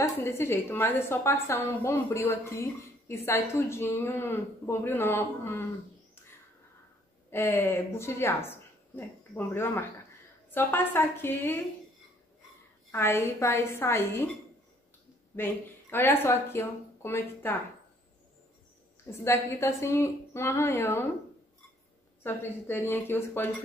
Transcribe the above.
Assim, desse jeito, mas é só passar um bombril aqui e sai tudinho. Bombril não, bucha de aço, né? Bombril é a marca. Só passar aqui, aí vai sair. Bem, olha só aqui, ó, como é que tá. Isso daqui tá assim, um arranhão. Essa frigideirinha aqui você pode